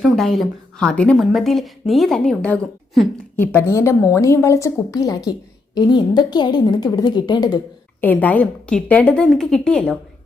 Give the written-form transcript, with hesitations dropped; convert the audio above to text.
ഉണ്ടായാലും അതിന് മുൻപന്തിയിൽ നീ തന്നെ ഉണ്ടാകും. ഇപ്പൊ നീ എന്റെ മോനെയും വളച്ച് കുപ്പിയിലാക്കി. ഇനി എന്തൊക്കെയാടി നിനക്ക് ഇവിടുന്ന് കിട്ടേണ്ടത്? എന്തായാലും കിട്ടേണ്ടത് നിനക്ക് കിട്ടിയല്ലോ.